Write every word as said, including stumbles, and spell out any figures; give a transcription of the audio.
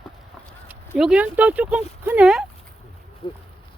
여기는 또 조금 크네.